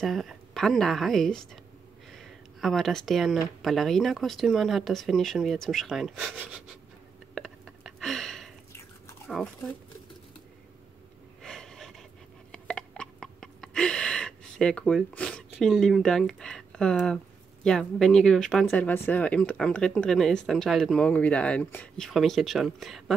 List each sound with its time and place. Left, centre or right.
0.0 s speech: centre
7.3 s a sound: centre
9.3 s speech: centre
11.4 s gasp: centre
12.4 s a sound: centre
17.6 s speech: centre